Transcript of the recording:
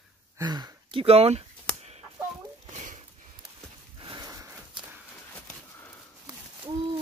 Keep going. Ooh.